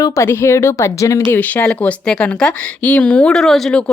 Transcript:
17, 18 విషయాలకు వస్తే కనుక ఈ 3 రోజులు.